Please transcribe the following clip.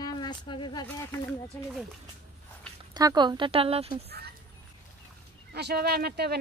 মাছ কবে পাবে, এখন আমরা চলে যাই। থাকো, টাটা, আল্লাহ হাফেজ। আসো বাবা, আর মারতে হবে।